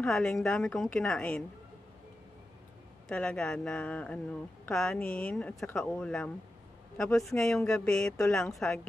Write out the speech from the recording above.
Haling dami kong kinain. Talaga na ano, kanin at saka ulam. Tapos ngayong gabi, ito lang saging.